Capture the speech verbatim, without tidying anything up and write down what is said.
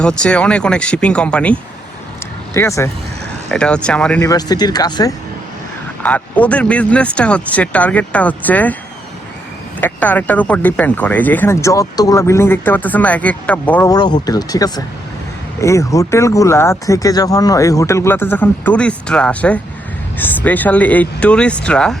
হচ্ছে অনেক অনেক শিপিং কোম্পানি, ঠিক আছে? এটা হচ্ছে আমার ইউনিভার্সিটির কাছে। আর ওদের বিজনেসটা হচ্ছে, টার্গেটটা হচ্ছে একটা আরেকটার উপর ডিপেন্ড করে। এই যে এখানে যতগুলো বিল্ডিং দেখতে পাচ্ছেন না, এক একটা বড় বড় হোটেল, ঠিক আছে? এই হোটেলগুলা থেকে যখন এই হোটেলগুলাতে যখন টুরিস্টরা আসে, স্পেশালি এই টুরিস্টরা।